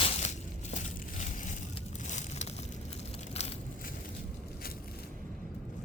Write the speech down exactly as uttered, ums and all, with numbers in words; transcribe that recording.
(no speech)